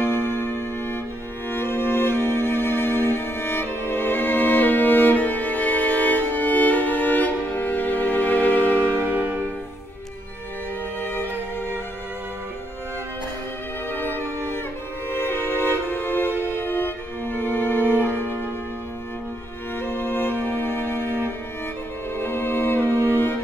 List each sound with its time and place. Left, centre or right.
0.0 s music: left
8.9 s music: right
11.0 s music: left
15.0 s music: left
19.8 s music: left